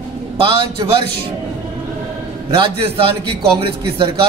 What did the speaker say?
5 वर्ष राजस्थान की कांग्रेस की सरकार।